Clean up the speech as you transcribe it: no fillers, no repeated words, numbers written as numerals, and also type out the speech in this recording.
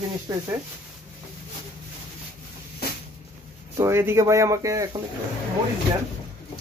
জিনিস রয়েছে। তো এদিকে ভাই আমাকে এখন একটু মরিচ দেন।